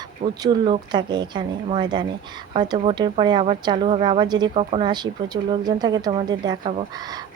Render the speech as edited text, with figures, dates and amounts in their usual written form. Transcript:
প্রচুর লোক থাকে এখানে ময়দানে। হয়তো ভোটের পরে আবার চালু হবে, আবার যদি কখনো আসি প্রচুর লোকজন থাকে, তোমাদের দেখাবো।